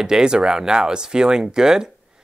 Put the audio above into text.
Days around now is feeling good.